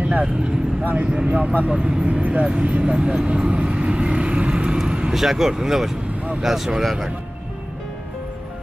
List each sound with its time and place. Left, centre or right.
0.0 s speech: right
5.1 s speech: centre